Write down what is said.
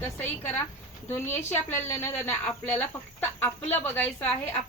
कसंही करा, दुनियेशी आपल्याला लेणं देणं, आपल्याला फक्त आपलं बघायचं आहे.